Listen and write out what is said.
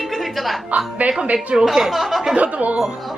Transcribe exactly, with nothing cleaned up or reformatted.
그거 있잖아. 아, 웰컴 맥주, 오케이. 그것도 먹어.